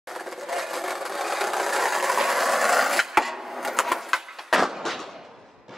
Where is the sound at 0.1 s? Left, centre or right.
Centre.